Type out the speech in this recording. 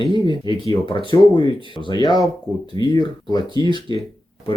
Іві, які опрацьовують заявку, твір, платіжки.